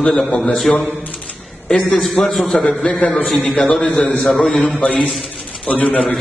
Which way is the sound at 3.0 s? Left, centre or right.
Left.